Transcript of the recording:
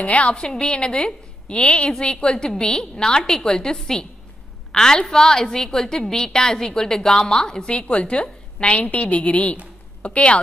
Option B என்னது? A is equal to B not equal to C. Alpha is equal to beta is equal to gamma is equal to 90 degree. Okay.